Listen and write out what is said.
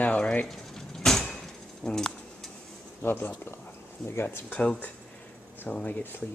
Out, right? And blah blah blah. They got some Coke, so when I get sleepy.